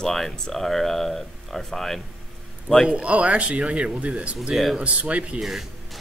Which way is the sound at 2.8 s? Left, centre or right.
Right.